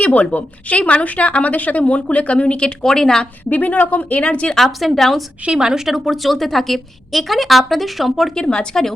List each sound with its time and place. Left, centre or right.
0.0 s speech: left; by 3.2 s centre
3.5 s speech: left
4.5 s a woman's voice: centre
5.5 s a woman's voice: centre
8.4 s a woman's voice: centre